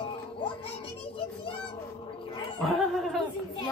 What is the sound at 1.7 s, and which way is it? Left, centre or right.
Cat, centre.